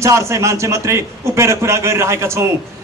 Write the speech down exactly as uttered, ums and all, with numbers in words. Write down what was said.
चार सय मान्छे मात्रै उभिएर कुरा गरिरहेका छौँ।